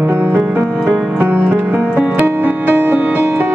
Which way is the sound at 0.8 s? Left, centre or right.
Right.